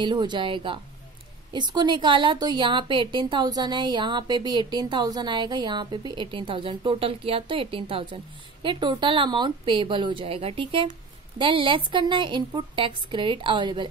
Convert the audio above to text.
हो जाएगा। इसको निकाला तो यहाँ पे 18,000 है, यहाँ पे भी 18,000 आएगा, यहाँ पे भी 18,000, टोटल किया तो 18,000, ये total amount payable हो जाएगा, ठीक है। Then less करना है input tax credit available.